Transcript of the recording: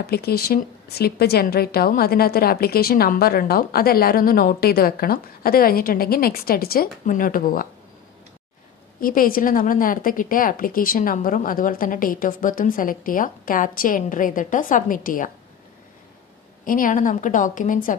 Application slip generate ആവും. അതിനകത്തൊരു application number ഉണ്ടാവും. അതെല്ലാവരും ഒന്ന് നോട്ട് ചെയ്ത് വെക്കണം. അത് കഴിഞ്ഞിട്ടുണ്ടെങ്കിൽ നെക്സ്റ്റ് അടിച്ച് മുന്നോട്ട് പോവുക. ഈ പേജിൽ നമ്മൾ നേരത്തെ കിട്ടിയ ആപ്ലിക്കേഷൻ നമ്പറും അതുപോലെ തന്നെ ഡേറ്റ് ഓഫ് ബർത്തും സെലക്ട് ചെയ്യുക. ക്യാപ്ച എന്റർ ചെയ്തിട്ട് സബ്മിറ്റ് ചെയ്യുക. ഇനിയാണ് നമുക്ക് ഡോക്യുമെൻറ്റ്സ്.